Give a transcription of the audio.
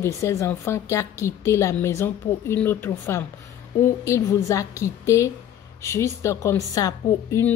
De ses enfants qui a quitté la maison pour une autre femme, ou il vous a quitté juste comme ça pour une.